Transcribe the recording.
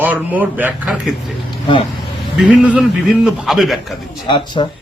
ধর্মর ব্যাখ্যার ক্ষেত্রে বিভিন্ন জন বিভিন্ন ভাবে ব্যাখ্যা দিচ্ছে। আচ্ছা।